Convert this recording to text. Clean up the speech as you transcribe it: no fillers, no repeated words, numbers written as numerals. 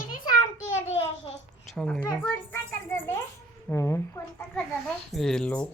शांती आहे. छान आहे का? कोणता कलर आहे? हम्म. कोणता कलर आहे? येलो.